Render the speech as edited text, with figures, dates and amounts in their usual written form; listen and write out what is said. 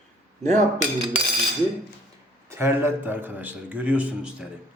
Ne yaptı bu biber bizi? Terletti arkadaşlar. Görüyorsunuz teri.